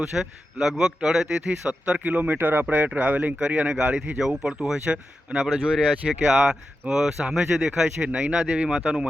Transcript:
છે. લગભગ તળેટીથી 17 કિલોમીટર આપણે ટ્રાવેલિંગ કરી અને ગાડીથી જવું પડતું હોય છે. અને આપણે જોઈ રહ્યા છીએ કે આ સામે જે દેખાય છે નૈના દેવી માતાનું.